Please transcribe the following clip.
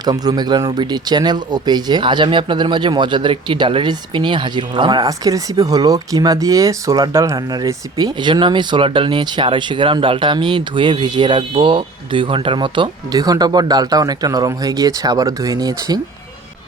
Welcome to Meghla Noor BD channel ও পেজে। আজ আমি আপনাদের মাঝে মজাদার একটি ডালের রেসিপি নিয়ে হাজির হলাম। আমার আজকের রেসিপি হলো কিমা দিয়ে ছোলার ডাল রান্নার রেসিপি। এই জন্য আমি ছোলার ডাল নিয়েছি 250 গ্রাম। ডালটা আমি ধুয়ে ভিজিয়ে রাখবো 2 ঘন্টার মতো। 2 ঘন্টা পর ডালটা অনেকটা নরম হয়ে গিয়েছে, আবারও ধুয়ে নিয়েছি।